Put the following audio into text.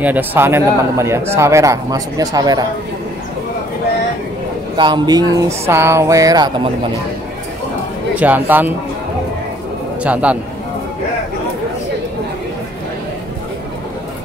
Ini ada sanen teman-teman ya, sawera, masuknya sawera. Kambing sawera teman-teman ya. Jantan, jantan.